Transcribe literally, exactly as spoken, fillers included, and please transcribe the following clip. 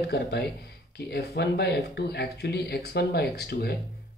कर पाए कि F one by F two actually X one by X two है।